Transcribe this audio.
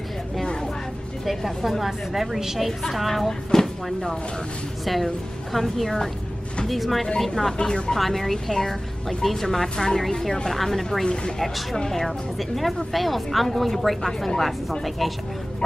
Now, they've got sunglasses of every shape, style for $1. So come here. These might not be your primary pair. Like, these are my primary pair, but I'm going to bring an extra pair because it never fails. I'm going to break my sunglasses on vacation.